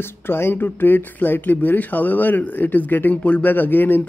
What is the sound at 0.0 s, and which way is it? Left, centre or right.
Speech, left.